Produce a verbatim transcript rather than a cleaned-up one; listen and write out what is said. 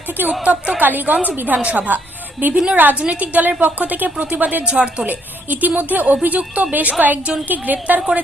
থেকে উত্তপ্ত কালীগঞ্জ বিধানসভা। বিভিন্ন রাজনৈতিক দলের পক্ষ থেকে প্রতিবাদের ঝড় তোলে। ইতিমধ্যে অভিযুক্ত বেশ কয়েকজনকে গ্রেপ্তার করে।